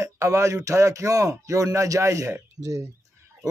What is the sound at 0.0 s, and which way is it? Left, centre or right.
A man's voice, right.